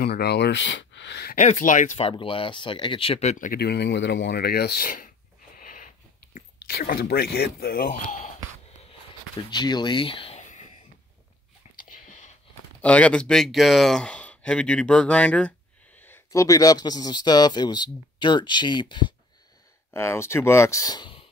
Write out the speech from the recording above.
$200. And it's light, it's fiberglass. Like, I could chip it. I could do anything with it I wanted, I guess. Careful not to break it, though. For Geely. I got this big, heavy-duty burr grinder. It's a little beat up, it's missing some stuff. It was dirt cheap. It was $2.